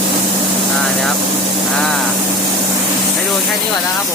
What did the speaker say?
นะครับ ให้ดูแค่นี้ก่อนนะครับผม